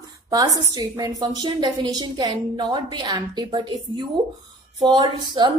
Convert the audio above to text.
Pass a statement. Function definition cannot be empty, but if you for some